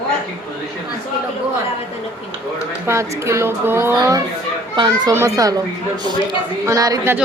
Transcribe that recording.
5 kilo ગોળ, 500 મસાલો. અને આ રીતના જો.